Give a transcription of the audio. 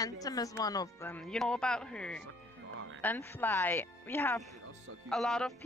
Phantom is one of them. You know about her. Then Fly. We have a lot of